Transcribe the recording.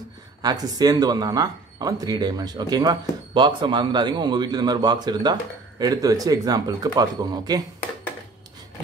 Axis சேர்ந்து வந்தானா அவன் 3 டைமென்ஷன். ஓகேங்களா? பாக்ஸை மறந்துடாதீங்க. உங்கள் வீட்டில் இந்த மாதிரி பாக்ஸ் இருந்தால் எடுத்து வச்சு எக்ஸாம்பிளுக்கு பார்த்துக்கோங்க. ஓகே.